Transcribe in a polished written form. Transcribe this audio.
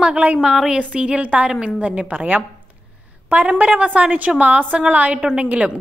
മകളായി മാറിയ സീരിയൽ താരം എന്ന് തന്നെ പറയാം. പരമ്പര അവസാനിച്ച് മാസങ്ങളായിട്ടുണ്ടെങ്കിലും